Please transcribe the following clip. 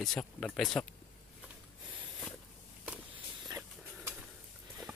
Besok dan besok.